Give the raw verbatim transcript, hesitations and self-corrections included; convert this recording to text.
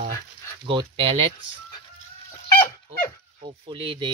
Goat pellets. Hopefully they